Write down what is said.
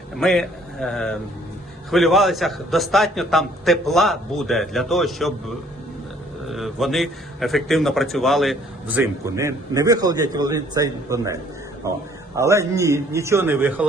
Ми хвилювалися, достатньо там тепла буде для того, щоб вони ефективно працювали взимку. Не вихолодять вони цей тунель. О. Але ні, нічого не вихолодило.